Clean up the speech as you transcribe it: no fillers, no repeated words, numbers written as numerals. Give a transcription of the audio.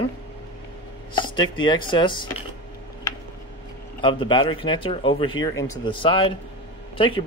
Stick the excess of the battery connector over here into the side. Take your